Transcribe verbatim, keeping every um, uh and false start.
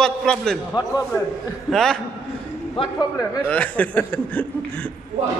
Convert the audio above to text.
What problem? What problem? Ha? What problem?